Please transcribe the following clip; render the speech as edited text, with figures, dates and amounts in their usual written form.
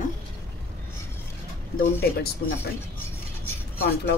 2 tablespoon आपण cornflower.